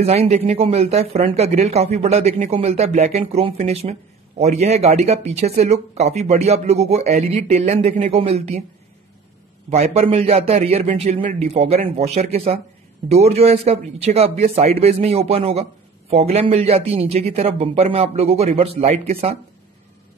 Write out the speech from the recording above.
Design देखने को मिलता है। फ्रंट का ग्रिल काफी बड़ा देखने को मिलता है black and Chrome finish में। और यह है गाड़ी का पीछे से लुक, काफी बड़ी आप लोगों को LED tail lamp देखने को मिलती है। वाइपर मिल जाता है रियर विंडशील्ड में defogger and washer के साथ। डोर जो है इसका पीछे का अब ये साइड वेज में ही ओपन होगा। फॉग लैम्प मिल जाती है नीचे की तरफ बम्पर में आप लोगों को रिवर्स लाइट के साथ।